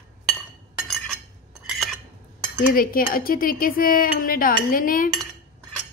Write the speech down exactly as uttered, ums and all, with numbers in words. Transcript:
ये देखें, अच्छे तरीके से हमने डाल लेने हैं।